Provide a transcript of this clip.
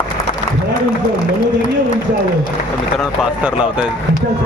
खेळाडूंचं मनोधैर्य उंचावं. तर मित्रांनो, पाच थर लावतायत. अशा.